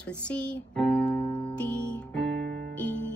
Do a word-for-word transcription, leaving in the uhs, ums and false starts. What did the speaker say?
With C, D, E,